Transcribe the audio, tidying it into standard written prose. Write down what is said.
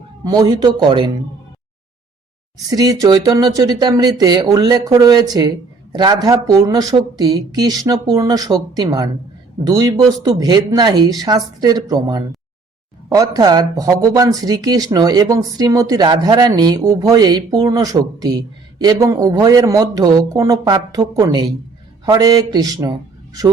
মোহিত করেন। শ্রী চৈতন্য চরিতামৃতে উল্লেখ রয়েছে, রাধা পূর্ণ শক্তি, কৃষ্ণ পূর্ণ শক্তিমান, দুই বস্তু ভেদ নাহি শাস্ত্রের প্রমাণ। অর্থাৎ ভগবান শ্রীকৃষ্ণ এবং শ্রীমতী রাধারানী উভয়েই পূর্ণ শক্তি এবং উভয়ের মধ্যে কোনো পার্থক্য নেই। হরে কৃষ্ণ।